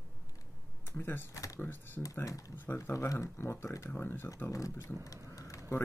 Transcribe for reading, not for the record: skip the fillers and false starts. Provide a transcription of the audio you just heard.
Mitäs, kuinka tässä nyt näin? Jos laitetaan vähän moottoritehoa, niin saattaa olla, että pystyn.